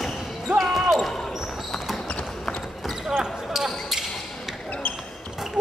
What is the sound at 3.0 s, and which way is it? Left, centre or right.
Basketball bounce, centre.